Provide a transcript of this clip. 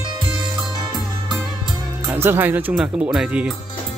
Đấy, rất hay, nói chung là cái bộ này thì.